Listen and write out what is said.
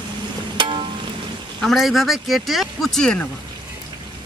আমরা এইভাবে কেটে কুচিয়ে নেব।